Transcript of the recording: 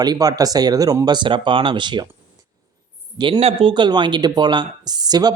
வழிபாட்டை செய்கிறது ரொம்ப சிறப்பான விஷயம். என்ன பூக்கள் வாங்கிட்டு போகலாம்? சிவ.